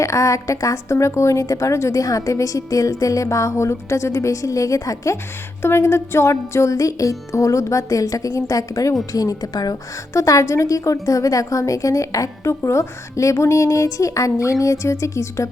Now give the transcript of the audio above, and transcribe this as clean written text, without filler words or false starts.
একটা কাজ তোমরা করে নিতে পারো, যদি হাতে বেশি তেল তেলে বা হলুদটা যদি বেশি লেগে থাকে, তোমরা কিন্তু চট জলদি এই হলুদ বা তেলটাকে কিন্তু একেবারে উঠিয়ে নিতে পারো। তো তার জন্য কি করতে হবে, দেখো আমি এখানে এক টুকরো লেবু নিয়ে নিয়েছি আর নিয়ে নিয়েছি হচ্ছে কিছুটা